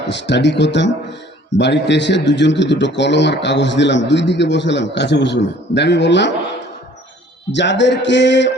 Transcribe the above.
Study করতাম। বাড়িতে এসে দুজনকে দুটো কলম আর কাগজ দিলাম, দুই দিকে বসালাম, কাছে বসবো না। আমি বললাম, যাদেরকে